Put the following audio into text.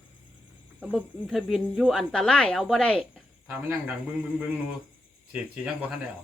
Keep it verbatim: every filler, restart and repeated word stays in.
บ่ถ้าบินอยู่อันตรายเอาบ่ได้ ถ้ามันยังดังบึ้งบึ้งบึ้งนูฉีดฉีดยังบ่ทันได้เอา